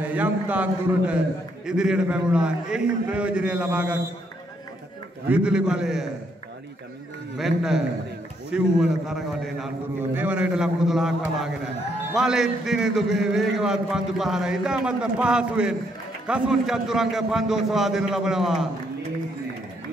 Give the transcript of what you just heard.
යම් තාක් දුරට ඉදිරියට පැමුණා. එහි ප්‍රයෝජනය ලබාගත් විදුලි බලය මෙන්න සිව්වන තරඟ වටේට අනතුරුව මේ වන විට ලකුණු 12ක් ලබාගෙන මලිත් දිනිඳුගේ වේගවත් පන්දු පහර ඉතාමත්ම පහසුවෙන් කසුන් චතුරංග පන්දු ඔසවා දෙනු ලබනවා.